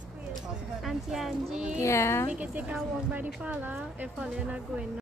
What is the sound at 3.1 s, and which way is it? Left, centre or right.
A woman's voice, right.